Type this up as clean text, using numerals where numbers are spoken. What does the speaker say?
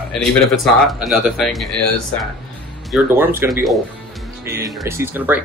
And even if it's not, another thing is that your dorm's going to be old and your AC is going to break.